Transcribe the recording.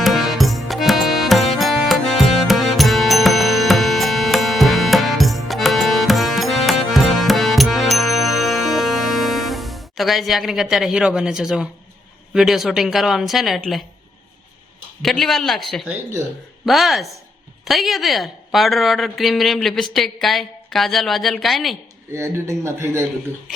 તો ગાઈઝ, યાજ્ઞિક અત્યારે હીરો બને છે. જો, વિડીયો શૂટિંગ કરવાનું છે ને એટલે. કેટલી વાર લાગશે? થઈ ગયો. બસ, થઈ ગયો તૈયાર. પાવડર વાવડર, ક્રીમ રીમ, લિપસ્ટિક, કાંઈ કાજલ વાજલ કાંઈ નહીં? એ એડિટિંગમાં થઈ જાય બધું.